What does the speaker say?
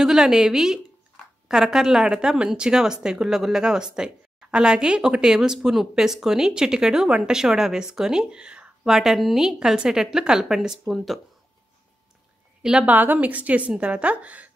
పునుగులు అనేవి కరకరలాడతా మంచిగా వస్తాయి, గుల్లగుల్లగా వస్తాయి. అలాగే ఒక టేబుల్ స్పూన్ ఉప్పు వేసుకొని చిటికెడు వంట సోడా వేసుకొని వాటన్ని కలిసేటట్లు కలపండి స్పూన్తో. ఇలా బాగా మిక్స్ చేసిన తర్వాత